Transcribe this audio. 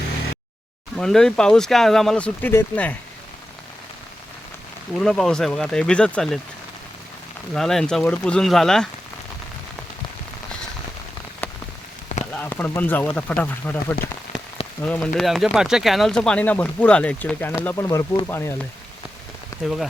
मंडळी, पाऊस काय आज आम्हाला सुट्टी देत नाही, पूर्ण पाऊस आहे बघा. आता हे भिजत चाललेत. झाला यांचा वड पूजून झाला. चला, आपण पण जाऊ आता फटाफट फटाफट. बघा मंडळी, आमच्या पाठच्या कॅनलचं पाणी ना भरपूर आलं. ॲक्च्युली कॅनलला पण भरपूर पाणी आलं आहे. हे बघा.